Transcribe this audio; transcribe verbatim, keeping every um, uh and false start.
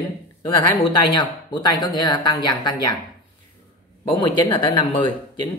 Chúng ta thấy mũi tay nhau, mũi tay có nghĩa là tăng dần tăng dần. bốn mươi chín là tới năm mươi chín.